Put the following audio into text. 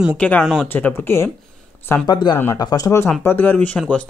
ముఖ్య కారణం వచ్చేటప్పటికి సంపత్ గారు అనమాట. First of all Sampath గారి విషయానికి వస్తే